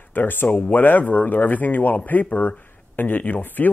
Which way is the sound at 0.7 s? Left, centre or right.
Left.